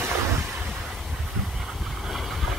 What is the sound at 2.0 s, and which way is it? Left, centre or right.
Vehicle, centre.